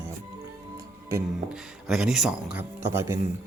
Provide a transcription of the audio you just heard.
ครับ เป็นรายการที่ 2 ครับ ต่อไปเป็น